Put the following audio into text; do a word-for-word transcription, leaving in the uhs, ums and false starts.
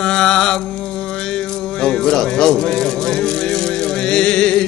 Taw bira taw.